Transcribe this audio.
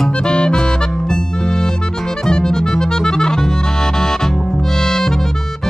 (no speech)